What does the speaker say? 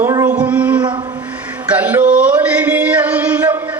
ഒഴുകുന്ന കല്ലോലിനിയെല്ലാം.